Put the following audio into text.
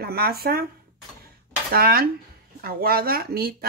La masa tan aguada ni tan.